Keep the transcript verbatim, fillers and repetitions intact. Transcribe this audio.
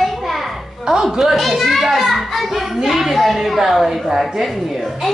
Bag. Oh, good, because you guys needed a new ballet bag, didn't you?